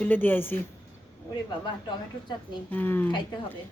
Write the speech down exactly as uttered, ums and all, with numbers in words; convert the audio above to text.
তুলে দিয়েছি। ওরে বাবা, টমেটোর চাটনি হুম। খাইতে হবে।